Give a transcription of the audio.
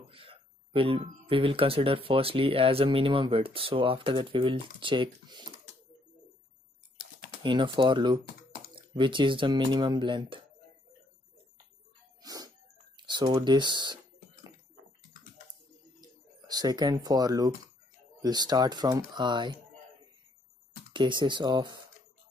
We will consider firstly as a minimum width. So after that we will check in a for loop which is the minimum length. So this second for loop will start from I, cases of